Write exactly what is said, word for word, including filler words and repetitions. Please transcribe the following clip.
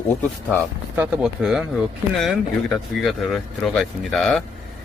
Auto stop, 스타트 버튼, 그리고 키는 이렇게 다 두 개가 들어, 들어가 있습니다.